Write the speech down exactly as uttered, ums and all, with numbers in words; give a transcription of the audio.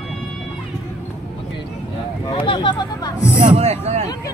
Oke. Ya, boleh, silakan.